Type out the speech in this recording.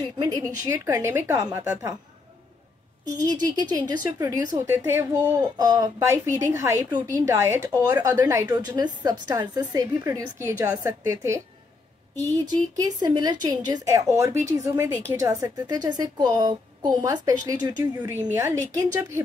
Treatment initiate करने में काम आता था। EEG के चेंजेस जो प्रोड्यूस होते थे वो by feeding high protein diet और other nitrogenous substances से भी प्रोड्यूस किए जा सकते थे। EEG के सिमिलर चेंजेस और भी चीज़ों में देखे जा सकते थे, जैसे coma specially due to uraemia. लेकिन जब